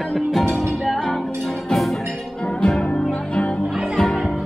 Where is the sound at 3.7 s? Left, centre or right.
Centre.